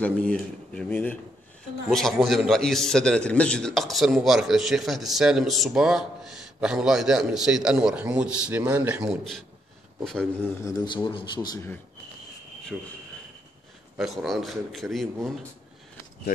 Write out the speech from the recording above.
إسلامية جميلة. مصحف مهدى من رئيس سدنة المسجد الأقصى المبارك إلى الشيخ فهد السالم الصباح رحمه الله، إهداء من السيد أنور حمود سليمان لحمود. شوف هاي، هذا نصورها خصوصي هاي. شوف هاي قرآن خير كريم هون.